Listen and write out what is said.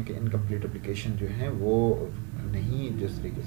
कि incomplete replication जो है वो नहीं जिस तरीके।